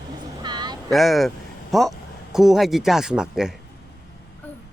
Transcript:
สุดท้าย เออ เพราะครูให้จีจ้าสมัครไง